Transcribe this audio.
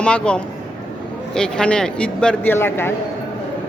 সমাগম এখানে ইটবাড়দি এলাকায়।